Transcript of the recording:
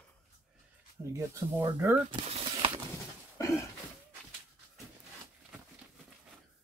And get some more dirt.